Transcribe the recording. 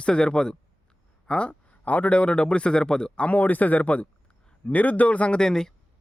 ఇస్తే సరిపోదు, auto driver డబ్బులు ఇస్తే సరిపోదు, అమ్మ ఒడిస్తే సరిపోదు. నిరుద్యోగుల సంగతి ఏంది?